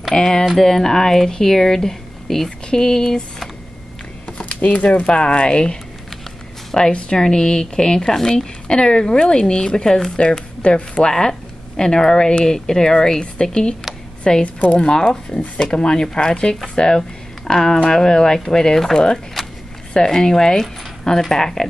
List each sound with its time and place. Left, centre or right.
0.1 s speech: centre
4.3 s speech: left
6.9 s speech: left
7.2 s speech: centre
19.4 s a sound: centre
19.9 s speech: centre